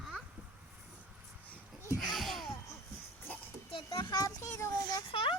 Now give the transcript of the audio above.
นี่ค่ะ เดี๋ยวจะทำให้ดูนะคะ